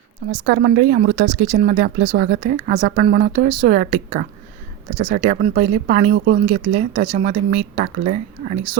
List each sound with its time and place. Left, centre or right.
0.3 s speech: right